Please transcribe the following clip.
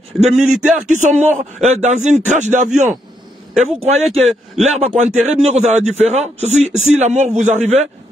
Des militaires qui sont morts dans une crash d'avion. Et vous croyez que l'herbe enterré kozala différent si la mort vous arrivait?